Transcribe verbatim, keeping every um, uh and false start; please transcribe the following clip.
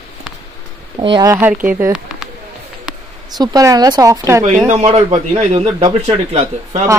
அழகா இருக்கே இது. சூப்பரா நல்லா சாஃப்டா இருக்கு. இப்போ இந்த மாடல் பார்த்தீங்கன்னா இது வந்து double shade cloth fabric.